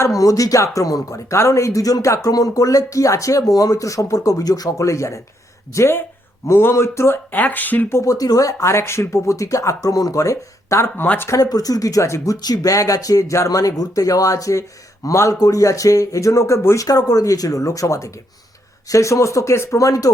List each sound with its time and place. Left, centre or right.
0.0 s speech: left
7.9 s speech: left
11.3 s speech: left